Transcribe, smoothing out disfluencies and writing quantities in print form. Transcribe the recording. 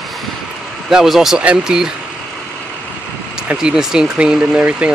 That was also emptied and steam cleaned and everything.